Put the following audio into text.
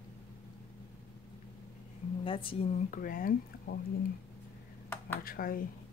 And that's in gram or in, I'll try.